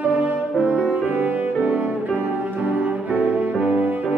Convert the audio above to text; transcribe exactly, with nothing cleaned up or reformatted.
(no speech)